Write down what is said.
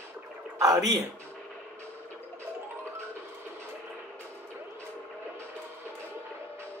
ありえん。